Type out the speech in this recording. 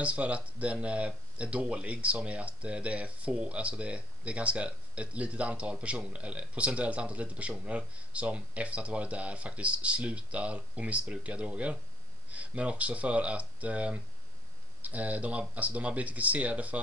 För att den är dålig, som är att det är få, alltså det är ganska ett litet antal personer, eller procentuellt antal lite personer som efter att ha varit där faktiskt slutar och missbruka droger. Men också för att alltså de har blivit kritiserade för.